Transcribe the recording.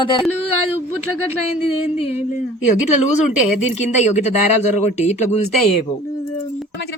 అది ఉబ్బుట్ల గట్ల అయింది, ఇది ఏంది? లేదా? ఇగో గిట్ల లూజ్ ఉంటే దీని కింద ఇగో గిట్ల దారాలు జొరగొట్టి ఇట్లా గుంజితే అయిపోవు.